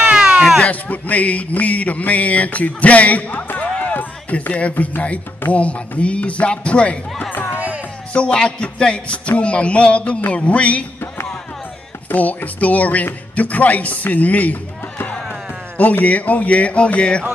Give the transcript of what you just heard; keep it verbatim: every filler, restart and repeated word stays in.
And that's what made me the man today. Cause every night on my knees I pray. So I give thanks to my mother Marie for installing the Christ in me. Oh yeah, oh yeah, oh yeah.